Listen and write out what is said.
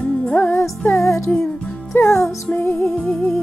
Verse 13 tells me.